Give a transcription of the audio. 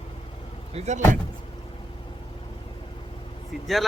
Switzerland.